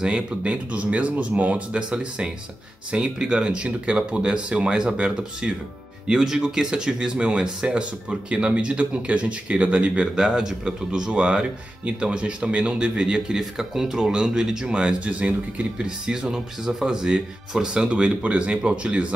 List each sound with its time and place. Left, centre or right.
0.0 s speech: right
0.5 s speech: right
1.8 s speech: right
3.6 s speech: right
6.1 s speech: centre
6.4 s speech: right
10.1 s speech: right
13.6 s speech: centre
15.0 s speech: right
15.8 s speech: right
17.8 s speech: right
18.2 s speech: right